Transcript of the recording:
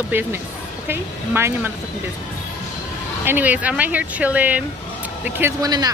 Business, okay? Mind your motherfucking business. Anyways, I'm right here chilling. The kids went in that.